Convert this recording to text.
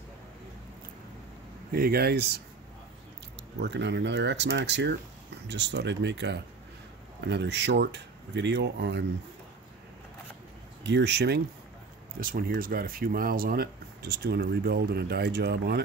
Hey guys, working on another XMAX here. Just thought I'd make another short video on gear shimming. This one here's got a few miles on it. Just doing a rebuild and a dye job on it.